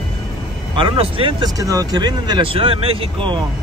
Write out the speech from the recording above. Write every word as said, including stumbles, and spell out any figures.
Para unos clientes que, no, que vienen de la Ciudad de México.